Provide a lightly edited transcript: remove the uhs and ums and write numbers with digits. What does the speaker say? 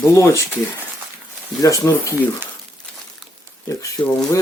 Блочки для шнурків. Якщо вам видно.